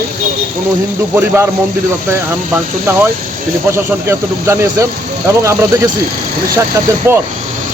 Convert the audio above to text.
কোনো হিন্দু পরিবার মন্দিরে যাতে ভাঙচুর না হয়, তিনি প্রশাসনকে এতটুকু জানিয়েছেন। এবং আমরা দেখেছি উনি সাক্ষাতের পর।